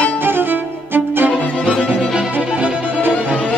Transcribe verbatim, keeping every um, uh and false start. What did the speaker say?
(no speech)